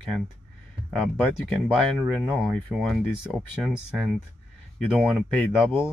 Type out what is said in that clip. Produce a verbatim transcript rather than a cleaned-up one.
Can't. Uh, but you can buy a Renault if you want these options and you don't want to pay double.